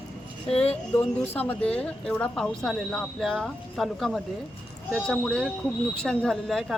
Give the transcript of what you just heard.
हे 2 दिवसामध्ये एवढा पाऊस आलेला आपल्या तालुक्यामध्ये, त्याच्यामुळे खूप नुकसान झालेलं आहे.